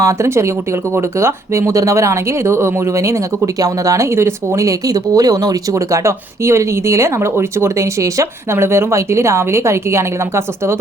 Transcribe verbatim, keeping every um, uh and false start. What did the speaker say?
മാത്രം ചെറിയ കുട്ടികൾക്ക് കൊടുക്കുക. മുതിർന്നവരാണെങ്കിൽ ഇത് മുഴുവനെ നിങ്ങൾക്ക് കുടിക്കാവുന്നതാണ്. ഇതൊരു സ്പൂണിലേക്ക് ഇതുപോലെ ഒന്ന് ഒഴിച്ചു കൊടുക്കുക കേട്ടോ. ഈ ഒരു രീതിയിൽ നമ്മൾ ഒഴിച്ചു കൊടുത്തതിന് ശേഷം നമ്മൾ വെറും വയറ്റിൽ രാവിലെ കഴിക്കുകയാണെങ്കിൽ നമുക്ക് അസ്വസ്ഥത.